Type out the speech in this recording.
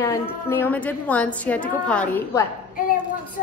And Naoma did once. She had to go potty. What? And I want